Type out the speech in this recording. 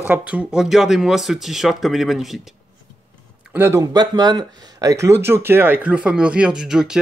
Attrape tout. Regardez-moi ce t-shirt comme il est magnifique. On a donc Batman avec le Joker, avec le fameux rire du Joker.